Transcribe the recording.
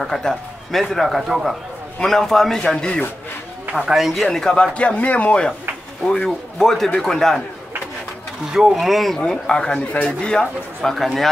Akakatala. Mesri akatoka, mnamfahamisha ndiyo, akaingia, nikabakia mie moya, huyu bote beko ndani. Njo Mungu akanisaidia.